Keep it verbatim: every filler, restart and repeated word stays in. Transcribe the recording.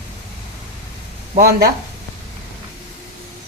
బాగుందా?